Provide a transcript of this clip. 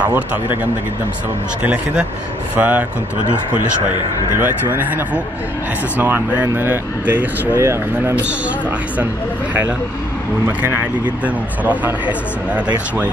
اتعورت تعويره جامدة جدا بسبب مشكلة كده، فكنت بدوخ كل شوية. ودلوقتي وأنا هنا فوق حاسس نوعا ما ان أنا دايخ شوية، أو ان أنا مش في أحسن حاله، والمكان عالي جدا، وبصراحة أنا حاسس ان أنا دايخ شوية.